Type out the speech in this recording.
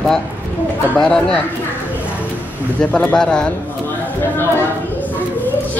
Pak, lebaran ya? Siapa lebaran?